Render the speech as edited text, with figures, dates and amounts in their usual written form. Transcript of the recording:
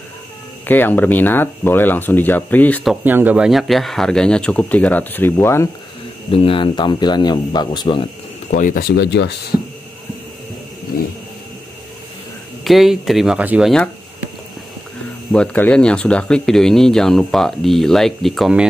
Oke, yang berminat boleh langsung di japri, stoknya nggak banyak ya, harganya cukup 300 ribuan dengan tampilannya bagus banget, kualitas juga jos. Nih. Oke, terima kasih banyak buat kalian yang sudah klik video ini. Jangan lupa di like, di komen.